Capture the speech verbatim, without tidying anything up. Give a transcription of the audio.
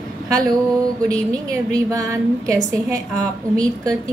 Hello, good evening everyone, कैसे हैं आप? उम्मीद करती।